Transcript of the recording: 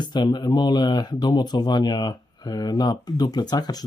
System MOLLE do mocowania do plecaka czy